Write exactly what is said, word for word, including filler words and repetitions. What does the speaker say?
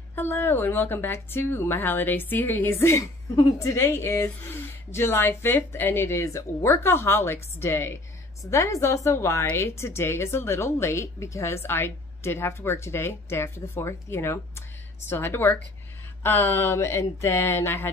Hello and welcome back to my holiday series. Today is July fifth and it is Workaholics Day. So that is also why today is a little late, because I did have to work today, day after the fourth, you know, still had to work. Um, and then I had